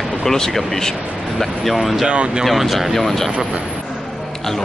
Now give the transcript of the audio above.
Quello si capisce. Dai, andiamo a mangiare. Andiamo a mangiare. Andiamo a mangiare. Vabbè. Allora.